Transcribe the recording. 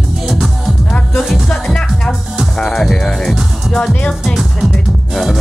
Dougie's got the nap now. Aye, aye. Your nails need clipping. I